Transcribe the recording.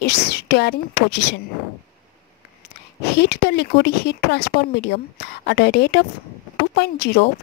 its stirring position. Heat the liquid heat transfer medium at a rate of 2.0